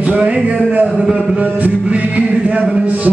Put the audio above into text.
So I ain't got nothing but blood to bleed.